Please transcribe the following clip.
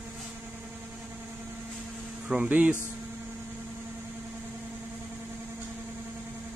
From this.